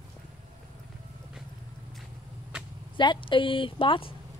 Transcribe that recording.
ZI Bot.